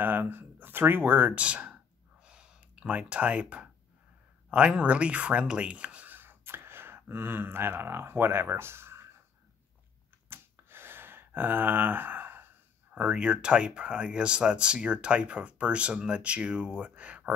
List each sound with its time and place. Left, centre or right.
0.0 s speech: right
1.3 s speech: centre
2.2 s gasp: centre
4.5 s speech: centre
6.1 s speech: right
10.3 s a sound: right
12.9 s speech: centre